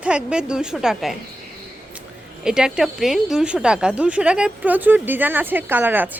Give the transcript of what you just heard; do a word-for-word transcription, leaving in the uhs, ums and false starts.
থাকবে দুশো টাকায়। এটা একটা প্রিন্ট, দুশো টাকা। দুশো টাকায় প্রচুর ডিজাইন আছে, কালার আছে।